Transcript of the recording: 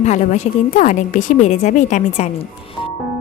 ভালোবাসা কিন্তু অনেক বেশি বেড়ে যাবে, এটা আমি জানি।